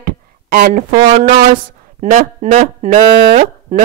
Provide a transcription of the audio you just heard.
N for nose, N, N, N, N.